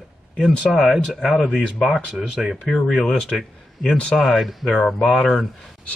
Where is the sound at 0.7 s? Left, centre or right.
Centre.